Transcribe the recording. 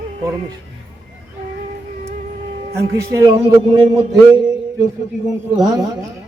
পরমেশ্বর। এবং কৃষ্ণের অনন্ত গুণের মধ্যে 64 গুণ প্রধান।